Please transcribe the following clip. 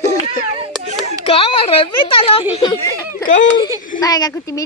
¿Cómo? Repítalo. ¿Cómo? Para que.